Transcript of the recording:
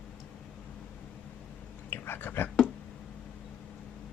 เกือบแล้วเกือบแล้ว